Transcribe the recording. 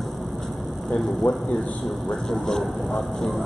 And what is your recommended octane?